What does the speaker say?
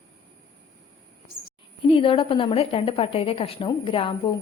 ഇനി ഇതോടൊപ്പം നമ്മൾ 2 പട്ടയുടെ കഷ്ണവും ഗ്രാമ്പുവും